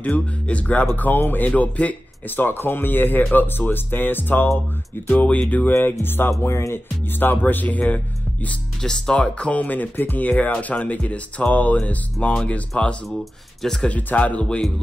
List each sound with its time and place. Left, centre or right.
0.0 s a man's voice: left
1.5 s a man's voice: left
5.7 s speech: left
6.4 s speech: left
7.1 s a man's voice: left
8.8 s speech: centre
13.2 s speech: centre
13.8 s speech: left